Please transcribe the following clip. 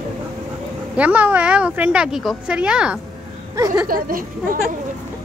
எம்மாவை உன் ஃப்ரெண்ட் ஆக்கிக்கோ, சரியா?